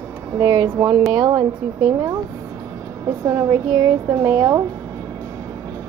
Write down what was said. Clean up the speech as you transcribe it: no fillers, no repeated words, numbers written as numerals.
There's one male and two females. This one over here is the male.